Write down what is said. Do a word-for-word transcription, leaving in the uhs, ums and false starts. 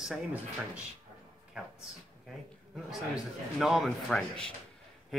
Same as the French Celts, okay? They're not the same as the Norman French.